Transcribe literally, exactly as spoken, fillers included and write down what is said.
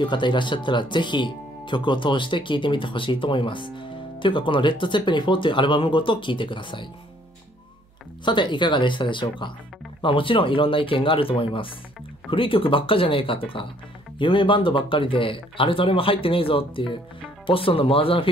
いう方いらっしゃったら、ぜひ曲を通して聴いてみてほしいと思います。というか、このレッド・ツェッペリンフォーというアルバムごと聴いてください。さて、いかがでしたでしょうか。まあもちろんいろんな意見があると思います。古い曲ばっかじゃねえかとか、有名バンドばっかりで、あれどれも入ってねえぞっていう、ボストンの More Than